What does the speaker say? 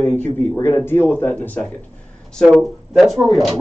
and QB. We're going to deal with that in a second. So that's where we are.